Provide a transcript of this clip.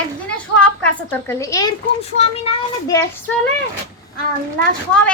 একদিনে সব কাঁচা তরকারি, এরকম স্বামী না হলে দেশ চলে? আল্লাহ, সব।